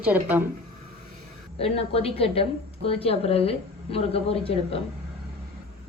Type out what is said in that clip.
எடுப்போம். எண்ணெய் கொதிக்கட்டும். கொதிச்ச பிறகு முறுக்க பொரிச்செடுப்போம்.